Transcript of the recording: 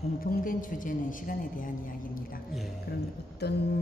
공통된 주제는 시간에 대한 이야기입니다. 예. 그럼 어떤